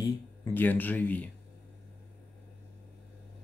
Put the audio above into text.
Генджеви.